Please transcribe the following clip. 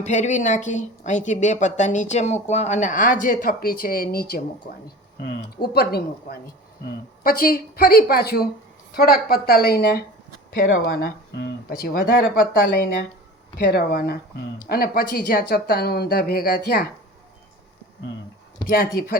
ફેરવી નાખી. અહીંથી બે પત્તા નીચે મૂકવા અને આ જે થપ્પી છે એ નીચે મૂકવાની, ઉપરની મૂકવાની. પછી ફરી પાછું થોડાક પત્તા લઈને ફેરવવાના, પછી વધારે પત્તા લઈને ફેરવવાના અને પછી જ્યાં ચત્તાનું ઊંધા ભેગા થયા ત્યાંથી ફરી.